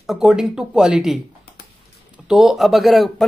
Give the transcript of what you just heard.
According to quality. तो अब अगर अपन